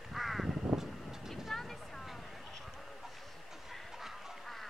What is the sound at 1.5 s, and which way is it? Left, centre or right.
Vehicle, centre.